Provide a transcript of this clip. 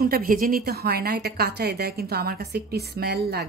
রসুনটা ভেজে নিতে হয় না, এটা কাঁচায় দেয়, কিন্তু আমার কাছে একটু স্মেল লাগে।